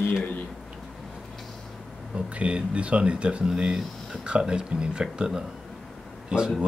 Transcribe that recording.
Already. Okay, this one is definitely the card has been infected lah. This